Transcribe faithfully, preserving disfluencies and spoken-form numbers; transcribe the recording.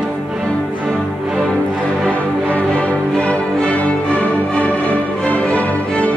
(no speech)